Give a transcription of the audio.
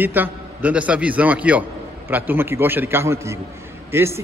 Dando essa visão aqui, ó, pra turma que gosta de carro antigo. Esse